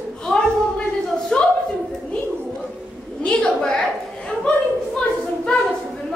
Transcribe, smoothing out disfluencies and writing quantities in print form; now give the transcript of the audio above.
High ladies are so beautiful, needlework. Needlework? And burning voices and banners for the